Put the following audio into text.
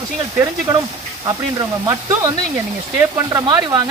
விஷயங்கள் தெரிஞ்சுக்கணும் அப்படின்றவங்க மட்டும் வந்து இங்கே நீங்கள் ஸ்டே பண்ணுற மாதிரி வாங்க.